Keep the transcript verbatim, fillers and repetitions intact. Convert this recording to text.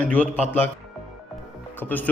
Diyot patlak. Kapasitör.